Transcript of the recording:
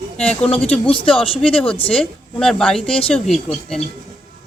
কোনো কিছু বুঝতে অসুবিধে হচ্ছে, ওনার বাড়িতে এসেও ভিড় করতেন।